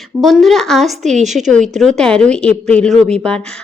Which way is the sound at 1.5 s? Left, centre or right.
Centre.